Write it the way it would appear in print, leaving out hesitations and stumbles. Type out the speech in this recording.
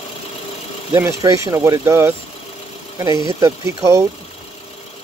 Demonstration of what it does. I'm gonna hit the P code.